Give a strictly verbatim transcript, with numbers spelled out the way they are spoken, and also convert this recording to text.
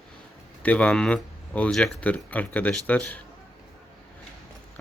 Devamı olacaktır arkadaşlar.